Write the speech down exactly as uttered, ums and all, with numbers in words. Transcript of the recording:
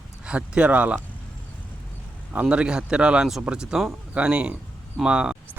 హత్యరాల. అందరికీ హత్యరాల అని సుపరిచితం, కానీ మా.